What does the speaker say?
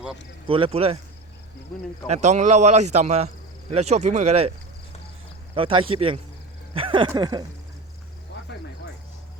ปูเลยปูเลย อีกมือหนึงเก่า แต่ต้องเล่าว่าเราสิตำมาแล้วโชว์ฝีมือก็ได้ เราถ่ายคลิปเอง ไฟใหม่ค่อย